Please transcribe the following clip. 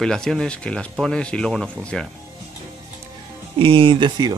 Compilaciones que las pones y luego no funcionan. Y deciros.